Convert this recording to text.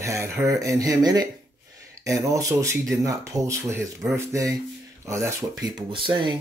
Had her and him in it. And also, she did not post for his birthday. That's what people were saying.